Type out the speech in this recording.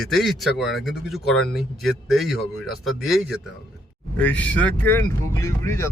যেতেই ইচ্ছা করে না, কিন্তু কিছু করার নেই, যেতেই হবে, ওই রাস্তা দিয়েই যেতে হবে। এই সেকেন্ড হুগলি ব্রিজ।